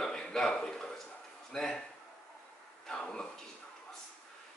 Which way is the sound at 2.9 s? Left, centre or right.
Centre.